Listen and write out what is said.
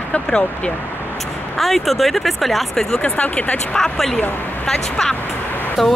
Marca própria. Ai, tô doida pra escolher as coisas. Lucas tá o quê? Tá de papo ali, ó. Tá de papo. Tô